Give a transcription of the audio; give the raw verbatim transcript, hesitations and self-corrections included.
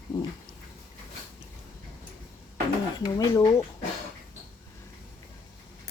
นี่หนูไม่รู้